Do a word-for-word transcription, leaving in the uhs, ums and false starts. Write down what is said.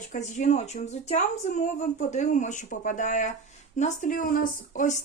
З жіночим взуттям зимовим, подивимося, що попадає. На столі у нас ось.